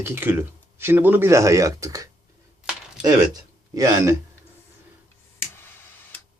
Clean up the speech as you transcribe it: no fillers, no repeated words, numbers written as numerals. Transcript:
Külü. Şimdi bunu bir daha yaktık. Evet, yani.